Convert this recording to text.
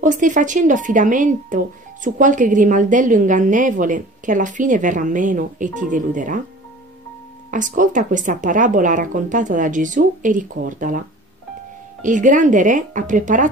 O stai facendo affidamento su qualche grimaldello ingannevole che alla fine verrà meno e ti deluderà? Ascolta questa parabola raccontata da Gesù e ricordala. Il grande re ha preparato